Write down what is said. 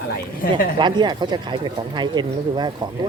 อะไร เนี่ยร้านที่เขาจะขายแต่ของ high-end ก็คือว่าของ